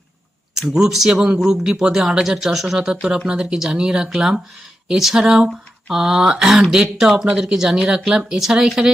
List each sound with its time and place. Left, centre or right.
0.7 s speech: centre